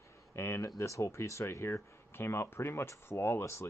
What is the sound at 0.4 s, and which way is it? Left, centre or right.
Speech, left.